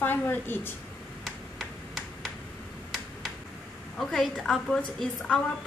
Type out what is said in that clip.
Find it. Okay, the output is our.